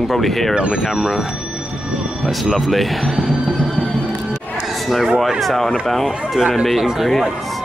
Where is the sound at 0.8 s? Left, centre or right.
Centre.